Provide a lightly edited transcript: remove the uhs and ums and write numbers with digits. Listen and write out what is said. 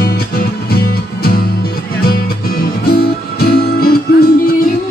(no speech)